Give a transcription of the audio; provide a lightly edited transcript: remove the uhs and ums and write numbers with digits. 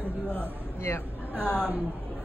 You up. Yeah.